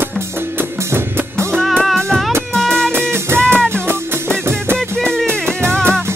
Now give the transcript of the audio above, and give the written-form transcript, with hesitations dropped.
الله لما رجاله.